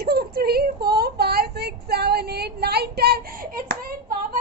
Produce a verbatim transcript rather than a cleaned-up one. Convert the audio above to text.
Two, three, four, five, six, seven, eight, nine, ten. It's been Papa.